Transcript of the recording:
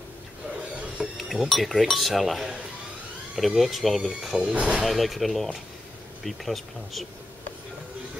It won't be a great seller, but it works well with a cold and I like it a lot. B++.